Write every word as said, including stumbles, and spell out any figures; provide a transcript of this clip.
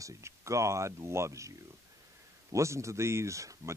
God loves you. Listen to these.